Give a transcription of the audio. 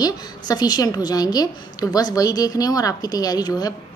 Sufficient हो जाएंगे। तो बस वही देखने हो और आपकी तैयारी जो है।